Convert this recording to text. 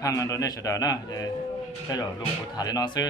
Khăng nó này sẽ đỡ nè, thế rồi lúc của thả lên nó xứ.